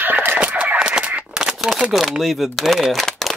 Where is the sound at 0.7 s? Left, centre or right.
Centre.